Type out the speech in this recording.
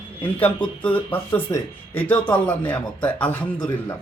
Income করতে পারতেছে, এটাও তো আল্লাহর নিয়ামত। তাই আলহামদুলিল্লাহ।